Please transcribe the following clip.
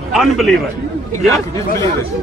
Unbeliever. Yeah?